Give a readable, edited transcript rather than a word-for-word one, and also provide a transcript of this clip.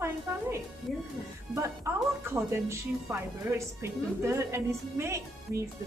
Fabric. Yeah. But our Kodenshi fiber is patented and is made with the